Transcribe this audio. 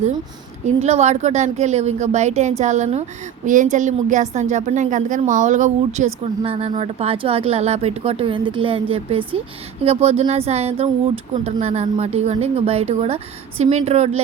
ఇంట్లో వాడుకోవడానికే లేవు, ఇంకా బయట ఏం చల్లను, ఏం చల్లి ముగ్గేస్తాను చెప్పండి. ఇంక అందుకని మామూలుగా ఊడ్చేసుకుంటున్నాను అనమాట. పాచి వాకిలు అలా పెట్టుకోవటం ఎందుకులే అని చెప్పేసి ఇంకా పొద్దున సాయంత్రం ఊడ్చుకుంటున్నాను అనమాట. ఇదిగోండి, ఇంకా బయట కూడా సిమెంట్ రోడ్లే.